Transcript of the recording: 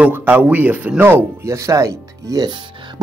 Look away fi now, yuh sight, yes.